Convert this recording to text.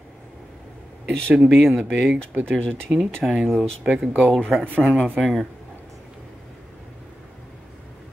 It shouldn't be in the bigs, but there's a teeny tiny little speck of gold right in front of my finger.